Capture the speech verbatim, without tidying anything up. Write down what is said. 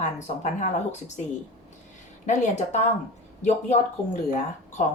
พันธ์ สองพันห้าร้อยหกสิบสี่ นักเรียนจะต้องยกยอดคงเหลือของ